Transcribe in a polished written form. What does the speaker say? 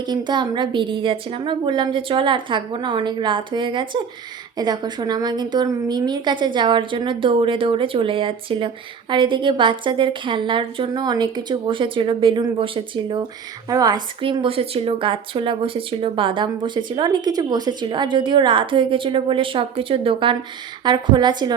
কিন্তু আমরা বেরিয়ে যাচ্ছিলাম। আমরা বললাম যে চল আর থাকবো না, অনেক রাত হয়ে গেছে। এ দেখো সোনামা কিন্তু ওর মিমির কাছে যাওয়ার জন্য দৌড়ে দৌড়ে চলে যাচ্ছিলো। আর এদিকে বাচ্চাদের খেলনার জন্য অনেক কিছু বসেছিল, বেলুন বসেছিল, আরও আইসক্রিম বসেছিল, গাছছোলা বসেছিল, বাদাম বসেছিল, অনেক কিছু বসেছিল। আর যদিও রাত হয়ে গেছিলো বলে সব কিছুর দোকান আর খোলা ছিল।